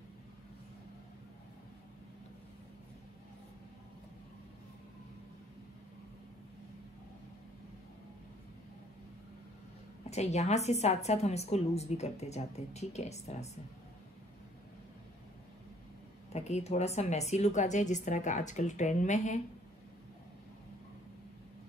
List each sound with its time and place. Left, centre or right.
10.0 s a woman's voice: left
16.3 s a woman's voice: left